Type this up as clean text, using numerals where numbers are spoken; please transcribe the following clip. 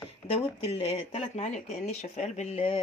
دوبت الثلاث معالق نشا في قلب.